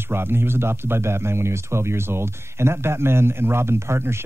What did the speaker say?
Robin. He was adopted by Batman when he was 12 years old, and that Batman and Robin partnership.